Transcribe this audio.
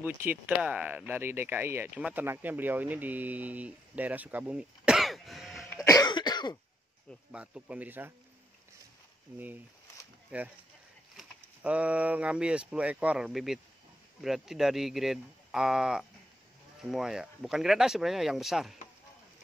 Citra dari DKI ya. Cuma ternaknya beliau ini di daerah Sukabumi. Batuk pemirsa. Ini ya. Ngambil 10 ekor bibit. Berarti dari grade A semua ya. Bukan grade A sebenarnya, yang besar.